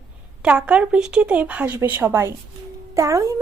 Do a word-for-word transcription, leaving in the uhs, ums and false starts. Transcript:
টাকার বৃষ্টিতে ভাসবে সবাই। তেরোই।